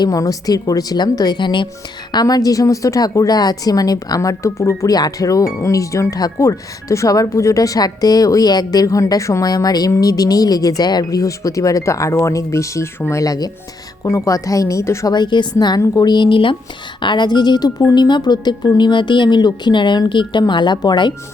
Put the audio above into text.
মনস্থির করেছিলাম। তো এখানে আমার যে সমস্ত ঠাকুররা আছে, মানে আমার তো পুরোপুরি 18-19 জন ঠাকুর, তো সবার পুজোটা সারতে ওই 1-1.5 ঘন্টা সময় আমার এমনি দিনেই লেগে যায়, আর বৃহস্পতিবারে তো আরও অনেক বেশি সময় লাগে, কোনো কথাই নেই। তো সবাইকে স্নান করিয়ে নিলাম। আর আজকে যেহেতু পূর্ণিমা, প্রত্যেক পূর্ণিমাতেই আমি লক্ষ্মীনারায়ণকে একটা মালা পরাই।